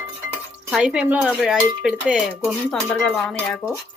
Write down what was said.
High ఫ్లేమ్లో పెడితే గొమ్మిని తొందరగా లోన ఏకో.